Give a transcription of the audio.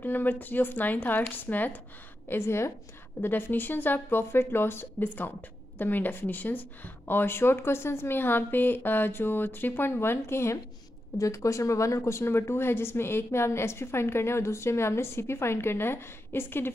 Number 3 of 9th Arts Math is here. The definitions are profit, loss, discount, the main definitions. और short questions में यहाँ पे जो 3.1 के हैं, जो कि क्वेश्चन नंबर 1 और क्वेश्चन नंबर 2 है, जिसमें एक में आपने SP find करना है और दूसरे में आपने CP find करना है। इसके।